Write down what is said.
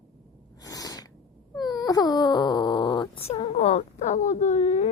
친구 없다고 놀.